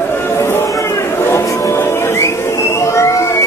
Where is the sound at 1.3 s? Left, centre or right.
Left.